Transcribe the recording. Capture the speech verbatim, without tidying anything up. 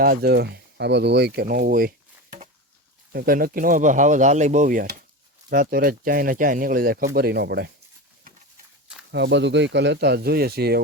આજ આ બધું હોય કે ન હોય કંઈ નક્કી ન હોય, હાવજ હાલે બહુ યાર. રાતો રાત ક્યાંય ને ક્યાંય નીકળી જાય, ખબર ન પડે. આ બધું ગઈકાલે હતા, જોઈએ છીએ.